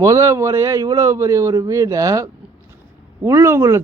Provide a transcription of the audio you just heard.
முறையாக இவ்வளோ பெரிய ஒரு மீனை உள்ளுக்குள்ள.